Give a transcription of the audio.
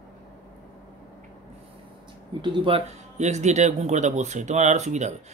E to the power x দিয়ে এটা গুণ করে দাও বোথ সাইড, তোমার আরও সুবিধা হবে।